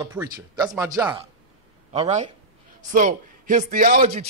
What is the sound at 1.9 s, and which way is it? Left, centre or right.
A man's voice, centre.